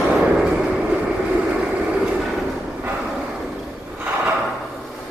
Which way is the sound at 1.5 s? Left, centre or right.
Centre.